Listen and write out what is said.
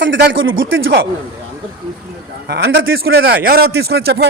దానికి నువ్వు గుర్తించుకో. అందరు తీసుకునేదా? ఎవరెవరు తీసుకునేది చెప్పు.